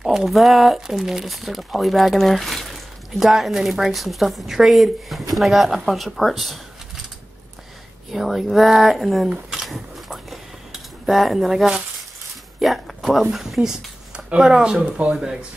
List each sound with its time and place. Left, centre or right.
0.0 s speech: centre
8.1 s speech: centre
9.7 s cutlery: centre
12.5 s speech: centre
13.4 s a sound: centre
14.4 s speech: centre